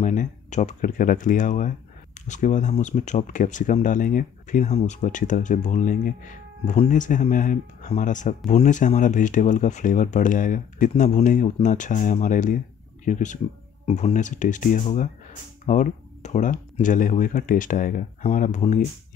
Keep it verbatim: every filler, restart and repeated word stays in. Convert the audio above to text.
मैंने चॉप करके रख लिया हुआ है। उसके बाद हम उसमें चॉप्ड कैप्सिकम डालेंगे, फिर हम उसको अच्छी तरह से भून लेंगे। भूनने से हमें हमारा सब भूनने से हमारा वेजिटेबल का फ्लेवर बढ़ जाएगा। जितना भूनेंगे उतना अच्छा है हमारे लिए, क्योंकि भूनने से टेस्टी होगा और थोड़ा जले हुए का टेस्ट आएगा। हमारा भून।